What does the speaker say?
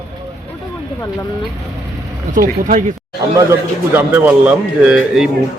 ওটা বলতে পারলাম না। আচ্ছা, ও কোথায় গেছে? আমরা যতটুকু জানতে পারলাম যে এই মুহূর্তে।